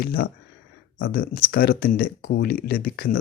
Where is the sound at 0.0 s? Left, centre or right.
Left.